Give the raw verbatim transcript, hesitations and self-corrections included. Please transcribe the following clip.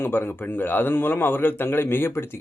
பாருங்கள் பெண்கள். அதன் மூலம் அவர்கள் தங்களை மிகைப்படுத்தி.